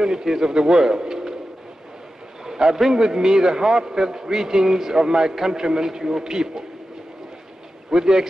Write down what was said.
Communities of the world. I bring with me the heartfelt greetings of my countrymen to your people. With the